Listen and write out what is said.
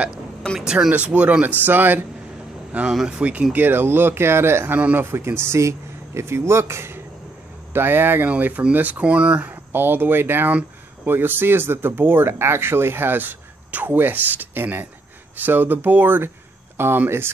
Let me turn this wood on its side. If we can get a look at it, I don't know if we can see. If you look diagonally from this corner all the way down, what you'll see is that the board actually has twist in it. So the board is